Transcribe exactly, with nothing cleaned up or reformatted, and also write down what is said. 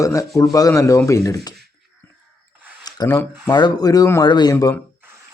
ഉൾഭാഗം നല്ലോണം പെയിന്റ് അടിക്കുക. കാരണം മഴ ഒരു മഴ പെയ്യുമ്പം.